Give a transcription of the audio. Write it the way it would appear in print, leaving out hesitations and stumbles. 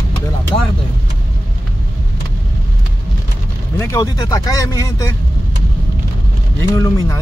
De la tarde. Miren qué bonita esta calle, mi gente. Bien iluminada.